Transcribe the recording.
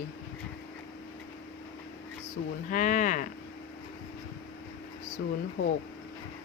05 06